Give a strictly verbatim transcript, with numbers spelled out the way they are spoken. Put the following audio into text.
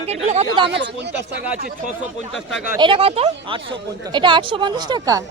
ব্ল্যাঙ্কেটগুলো কত দাম আছে? পঞ্চাশ টাকা আছে, ছশো পঞ্চাশ টাকা আছে। এটা কত? আটশো পঞ্চাশ। এটা আটশো পঞ্চাশ টাকা।